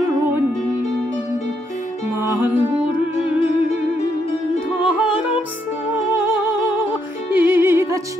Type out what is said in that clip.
만물을 덧없어 이같이.